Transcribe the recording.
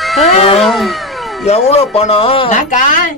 எவ்வளவு பணம்?